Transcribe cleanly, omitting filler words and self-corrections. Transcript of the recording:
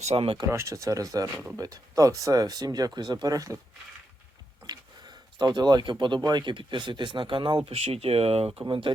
Саме краще це резерв робити. Так, все, всім дякую за перегляд. Ставте лайки, вподобайки, підписуйтесь на канал, пишіть коментарі.